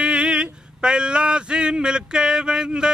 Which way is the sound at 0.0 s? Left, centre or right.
Right.